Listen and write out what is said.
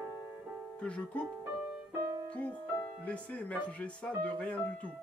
que je coupe pour laisser émerger ça de rien du tout.